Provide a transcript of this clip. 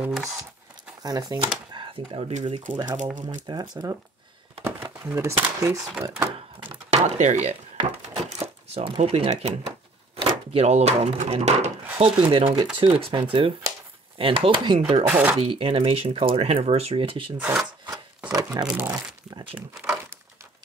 Kind of thing. I think that would be really cool to have all of them like that set up in the display case, but I'm not there yet. So I'm hoping I can get all of them, and hoping they don't get too expensive, and hoping they're all the Animation Color Anniversary Edition sets, so I can have them all matching.